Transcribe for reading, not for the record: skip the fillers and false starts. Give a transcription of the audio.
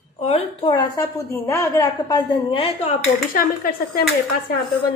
और थोड़ा सा पुदीना। अगर आपके पास धनिया है तो आप वो भी शामिल कर सकते हैं, मेरे पास यहाँ पे वो।